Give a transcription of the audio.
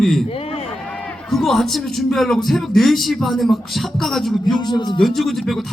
그거 아침에 준비하려고 새벽 4시 반에 막 샵 가가지고 미용실 가서 연지곤지 빼고 다.